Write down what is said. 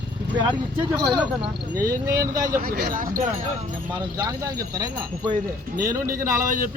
ఇప్పుడు ఆడికి ఇచ్చే చెప్పు వెళ్ళొద్దన్నా. ఇంకా ఏంటి దాన్ని చెప్తున్నా? అంతేనా? మనం దానికి దానికి చెప్తారా ఇంకా? 35. నేను నీకు 40 చెప్పి.